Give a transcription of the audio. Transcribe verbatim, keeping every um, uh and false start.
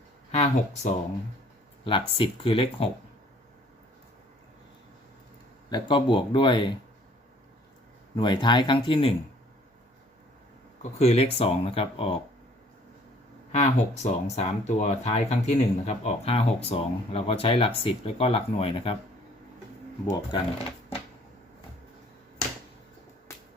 ห้า หก สอง หลัก สิบ คือเลข หก แล้วก็บวกด้วย หน่วยท้ายครั้งที่ หนึ่ง ก็คือเลข สอง นะครับ ออก ห้า หก สอง สาม ตัวท้ายครั้งที่ หนึ่ง นะครับ ออก ห้า หก สอง เราก็ใช้หลัก สิบ แล้วก็หลักหน่วยนะครับ บวกกัน